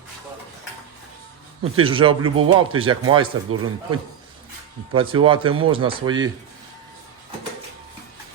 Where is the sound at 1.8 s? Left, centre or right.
Centre.